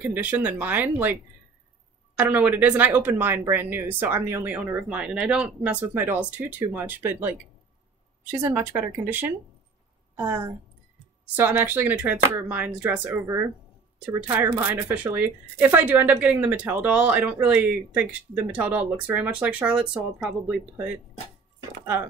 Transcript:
Condition than mine. Like, I don't know what it is, and I opened mine brand new, so I'm the only owner of mine, and I don't mess with my dolls too much, but like, she's in much better condition. So I'm actually going to transfer mine's dress over to retire mine officially. If I do end up getting the Mattel doll, I don't really think the Mattel doll looks very much like Charlotte, so I'll probably put